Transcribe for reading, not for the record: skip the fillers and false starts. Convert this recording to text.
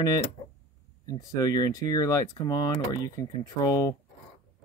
It, and so your interior lights come on, or you can control.